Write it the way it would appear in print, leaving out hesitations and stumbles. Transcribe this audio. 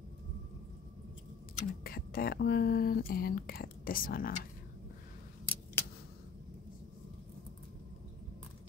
I'm gonna cut that one and cut this one off.